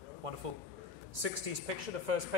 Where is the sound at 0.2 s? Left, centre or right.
Right.